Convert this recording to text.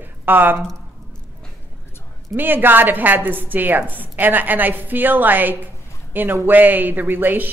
Me and God have had this dance, and I feel like, in a way, the